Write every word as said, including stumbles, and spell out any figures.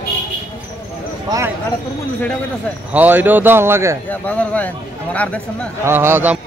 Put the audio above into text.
ভাই, এটা তরমুজ সেটা কইতাছে। হ্যাঁ, এটাও দাম লাগে। বাজার যায় আমার আর দেখছেন না? হ্যাঁ হ্যাঁ।